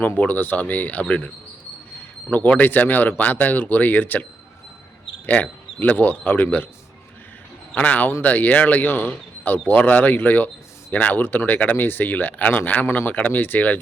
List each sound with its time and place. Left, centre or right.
0.0 s speech: left
2.3 s speech: left
7.8 s speech: left
12.8 s speech: left
13.1 s speech: left